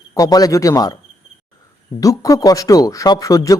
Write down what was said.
কপালে জোটে মার। দুঃখ কষ্ট সব সহ্য।